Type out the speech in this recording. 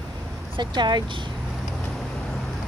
Sa charge.